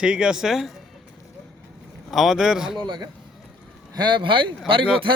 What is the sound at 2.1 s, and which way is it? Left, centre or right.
Speech, centre.